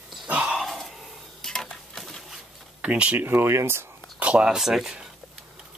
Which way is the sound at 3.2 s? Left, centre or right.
Right.